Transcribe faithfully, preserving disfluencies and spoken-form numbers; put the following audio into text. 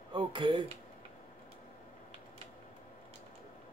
Okay.